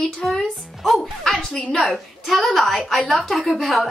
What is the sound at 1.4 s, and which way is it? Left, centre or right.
A woman's voice, centre.